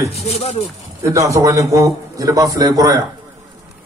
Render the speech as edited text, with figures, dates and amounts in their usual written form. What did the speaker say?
I dansɔgɔ ni ko jeliba filɛ i kɔrɔ yan.